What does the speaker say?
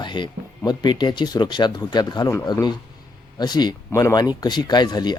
आहे. मतपेट्याची सुरक्षा धोक्यात घालून अशी मनमानी कशी काय झाली?